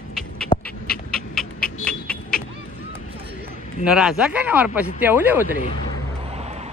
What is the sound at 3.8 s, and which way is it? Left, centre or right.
Speech, centre.